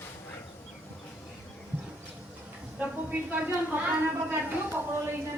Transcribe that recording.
ડબ્બો ફીટ કરજો અને કપડાં ના બગાડતી હો, કપડો લઈ.